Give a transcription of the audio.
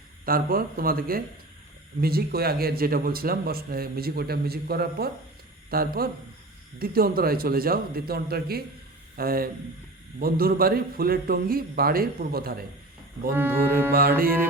তারপর তোমাদেরকে মিউজিক, ওই আগে যেটা বলছিলাম মিউজিক, ওইটা মিউজিক করার পর তারপর দ্বিতীয় অন্তরায় চলে যাও। দ্বিতীয় অন্তরা কি? বন্ধুর বাড়ির ফুলের টঙ্গি বাড়ির পূর্বধারে, বন্ধুর বাড়ির।